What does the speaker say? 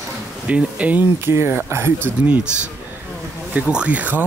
In één keer uit het niets. Kijk hoe gigantisch.